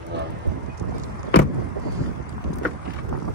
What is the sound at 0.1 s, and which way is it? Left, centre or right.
Vehicle, right.